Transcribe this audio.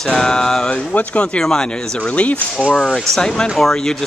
What's going through your mind? Is it relief or excitement, or are you just